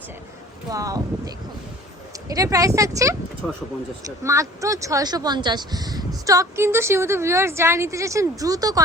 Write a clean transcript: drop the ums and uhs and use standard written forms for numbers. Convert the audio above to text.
Wow, দেখুন, এটার price থাকছে 650 টাকা। মাত্র 650। স্টক কিন্তু সীমিত। ভিউয়ার্স, যারা নিতে চাচ্ছেন দ্রুত।